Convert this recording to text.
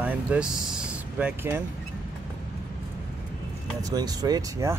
Line this back in. That's going straight, yeah.